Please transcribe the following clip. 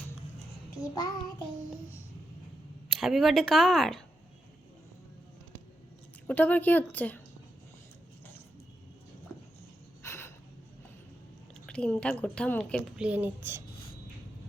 Happy birthday. Happy birthday কার? ওটা আবার কি হচ্ছে? ক্রিমটা গোটা মুখে বুলিয়ে নিচ্ছে।